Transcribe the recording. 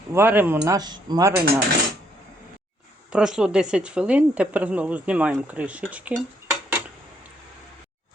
Варимо наш маринад. Пройшло 10 хвилин, тепер знову знімаємо кришечки.